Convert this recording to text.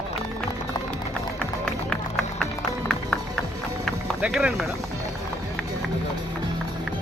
దగ్గర రండి మేడం.